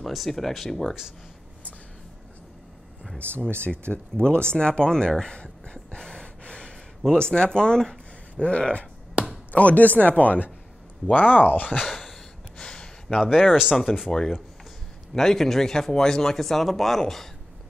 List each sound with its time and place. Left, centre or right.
0.0 s speech: centre
3.2 s speech: left; by 8.5 s centre
8.5 s speech: left
11.8 s a sound: centre
12.5 s a sound: left
13.3 s speech: centre
13.9 s speech: left
15.1 s speech: centre